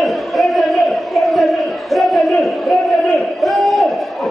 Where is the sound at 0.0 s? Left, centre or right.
Centre.